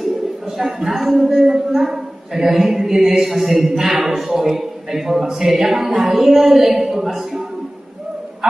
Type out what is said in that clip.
O sea, nadie lo puede controlar. O sea, que la gente tiene eso a centavos hoy, la información. Se llama la era de la información.